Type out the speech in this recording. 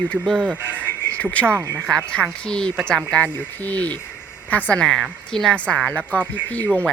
ยูทูบเบอร์ ทุกช่องนะครับทางที่ประจำการอยู่ที่ภาคสนามที่หน้าศาลแล้วก็พี่ๆวงแหวน